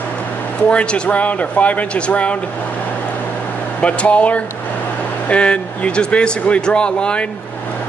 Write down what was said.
4 inches round or 5 inches round, but taller. And you just basically draw a line.